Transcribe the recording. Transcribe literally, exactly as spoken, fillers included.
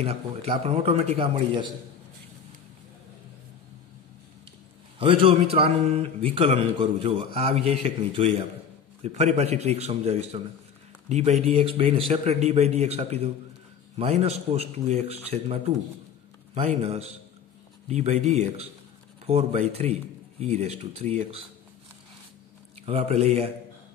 નાખો એટલે આપણને ઓટોમેટિક આ મળી જશે. હવે જો મિત્રો, આનું વિકલન હું કરું, જો આ આવી જશે કે નહીં જોઈએ આપણે. ફરી પાછી ટ્રીક સમજાવીશ તમને. D by D x, બેને separate D by D x આપી દઉં. Minus cos two x છેદમાં two minus d by d x four by three e raise to three x. હવે આપણે લઈએ.